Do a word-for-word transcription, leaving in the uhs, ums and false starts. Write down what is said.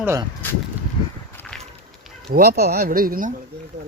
കൂടെ പോവാപ്പാ, വാ, ഇവിടെ ഇരുന്ന.